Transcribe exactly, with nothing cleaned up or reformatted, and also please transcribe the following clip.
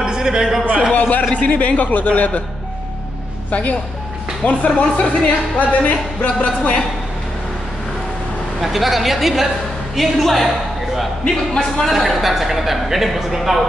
Di sini bengkok, Pak. Semua bar di sini bengkok lo tuh, lihat tuh. Saking monster-monster sini ya, latihannya berat-berat semua ya. Nah, kita akan lihat nih berat. Ini yang kedua ya. Yang kedua. Ini masih mana? Second attempt, second attempt. Enggak, dia masih belum tahu.